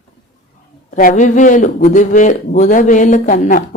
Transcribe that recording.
రవివేలు బుధవేలు కన్నా.